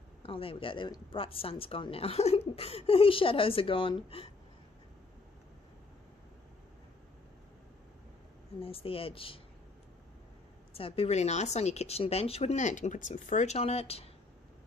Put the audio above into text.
Oh, there we go. The bright sun's gone now. The shadows are gone. And there's the edge. So it'd be really nice on your kitchen bench, wouldn't it? You can put some fruit on it.